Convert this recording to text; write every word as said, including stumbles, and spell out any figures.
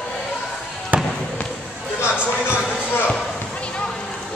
Good luck, twenty-nine, good throw.